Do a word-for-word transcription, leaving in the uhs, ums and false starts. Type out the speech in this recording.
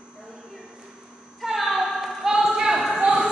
Ellie, here. Tunnel! Bowls jump! Bowls.